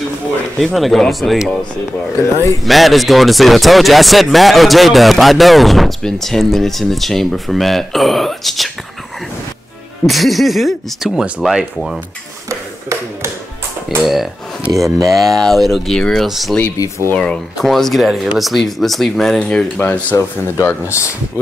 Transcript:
He's gonna go to sleep. Good night. Matt is going to sleep. I told you. I said Matt or J-Dub. I know. It's been 10 minutes in the chamber for Matt. Let's check on him. It's too much light for him. Yeah. Yeah, now it'll get real sleepy for him. Come on, let's get out of here. Let's leave Matt in here by himself in the darkness.